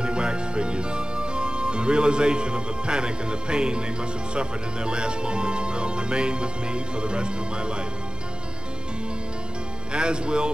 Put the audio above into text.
Wax figures, and the realization of the panic and the pain they must have suffered in their last moments will remain with me for the rest of my life. As will